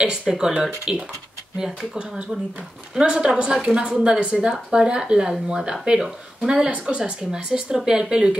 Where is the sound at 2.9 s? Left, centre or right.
Right.